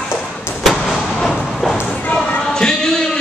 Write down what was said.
全球。